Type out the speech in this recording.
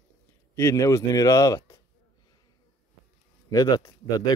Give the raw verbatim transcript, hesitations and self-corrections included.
I ne uznemiravat. Ne dat da.